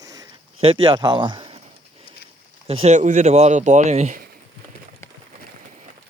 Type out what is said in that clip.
ရိုက်ပြထားမှာ။ရှေဦးစတစ်ပါးတော့သွားနေပြီ။